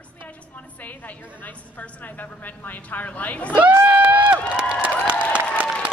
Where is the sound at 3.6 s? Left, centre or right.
Right.